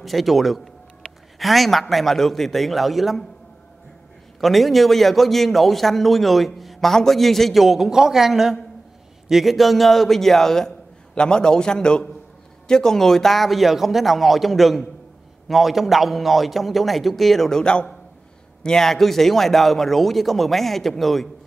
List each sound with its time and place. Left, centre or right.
0.0 s a man's voice: centre
4.4 s a man's voice: centre